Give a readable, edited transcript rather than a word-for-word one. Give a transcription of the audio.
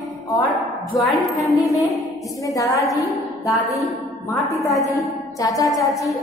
और joint family में जिसमें दादाजी, दादी, माँ, पिताजी, चाचा चाची।